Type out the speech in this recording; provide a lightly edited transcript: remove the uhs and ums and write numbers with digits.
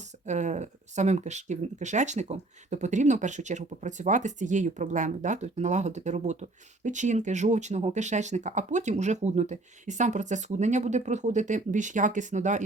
Самим кишечником, то потрібно в першу чергу попрацювати з цією проблемою, да, тобто налагодити роботу печінки, жовчного, кишечника, а потім уже худнути. І сам процес худнення буде проходити більш якісно, да, і